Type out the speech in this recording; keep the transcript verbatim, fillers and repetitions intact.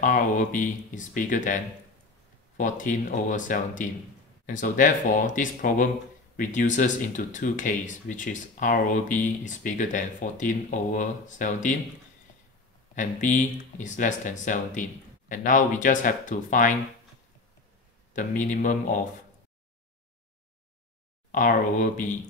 R over B is bigger than fourteen over seventeen. And so therefore, this problem reduces into two cases, which is R over B is bigger than fourteen over seventeen and B is less than seventeen. And now we just have to find the minimum of R over B.